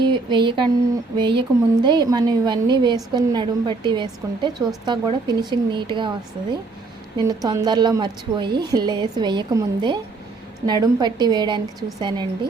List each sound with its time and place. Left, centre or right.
0.0 s a sound: right
1.2 s a woman's voice: right
7.2 s a woman's voice: centre